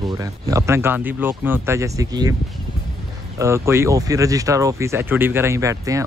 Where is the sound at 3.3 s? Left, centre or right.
Centre.